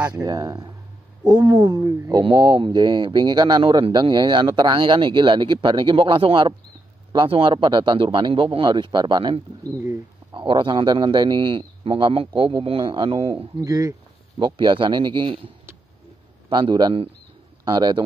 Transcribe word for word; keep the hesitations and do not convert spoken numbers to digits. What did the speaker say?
Ya. Umum. Umum, jadi wingi kan anu rendeng ya, anu terange kan iki lah niki bar niki mbok langsung arep langsung arep pada tandur maning mbok harus bar panen. Nggih. Ora usah ngenten-ngenteni mengko-mengko mumpung anu Nggih. Mbok biasane niki tanduran arek.